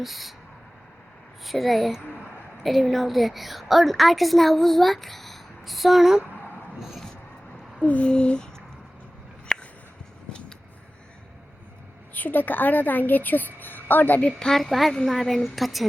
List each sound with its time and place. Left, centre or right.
0.0 s a woman's voice: centre
1.5 s a woman's voice: centre
7.8 s a sound: left
9.5 s a sound: centre
12.1 s a woman's voice: left
14.3 s a woman's voice: centre
14.6 s a woman's voice: centre